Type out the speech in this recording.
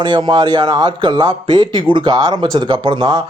மாதிரியான ஆட்கள்லாம் பேட்டி கொடுக்க ஆரம்பிச்சதுக்கு அப்புறம் தான்.